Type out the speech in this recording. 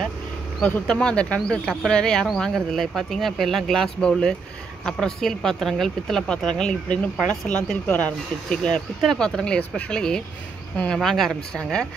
இப்போ சுத்தமாக அந்த டண்டு டப்பர்வேரே யாரும் வாங்குறதில்ல. பார்த்தீங்கன்னா இப்போ எல்லாம் கிளாஸ் பவுலு, அப்புறம் ஸ்டீல் பாத்திரங்கள், பித்தளை பாத்திரங்கள் இப்படின்னு பழசெல்லாம் திருப்பி வர ஆரம்பிச்சிருச்சு. பித்தளை பாத்திரங்கள் எஸ்பெஷலி வாங்க ஆரம்பிச்சிட்டாங்க.